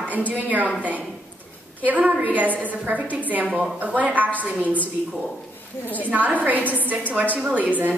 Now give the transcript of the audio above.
And doing your own thing. Kaitlyn Rodriguez is a perfect example of what it actually means to be cool. She's not afraid to stick to what she believes in.